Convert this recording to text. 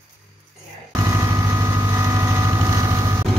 Damn it.